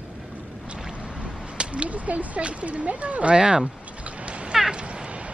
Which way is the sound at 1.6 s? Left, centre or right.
Right.